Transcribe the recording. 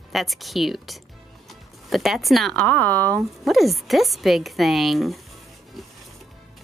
That's cute. But that's not all. What is this big thing?